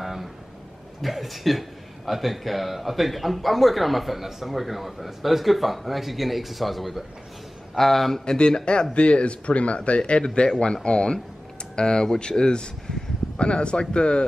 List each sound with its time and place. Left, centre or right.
0.0 s a sound: centre
1.0 s a man's voice: centre
8.3 s speech: left